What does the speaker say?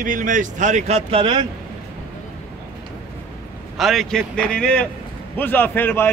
Bilmez tarikatların hareketlerini bu zafer bayramı.